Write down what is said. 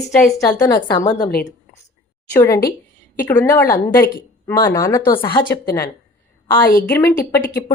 ఇష్టాయిష్టాలతో నాకు సంబంధం లేదు. చూడండి, ఇక్కడున్న వాళ్ళందరికీ మా నాన్నతో సహా చెప్తున్నాను, ఆ అగ్రిమెంట్ ఇప్పటికిప్పుడు.